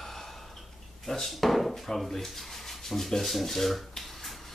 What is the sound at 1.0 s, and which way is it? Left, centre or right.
Rub, centre.